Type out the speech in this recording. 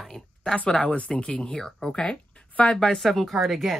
That's what I was thinking here, okay? 5x7 card again.